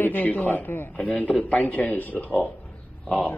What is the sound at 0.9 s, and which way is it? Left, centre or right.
A man's voice, left.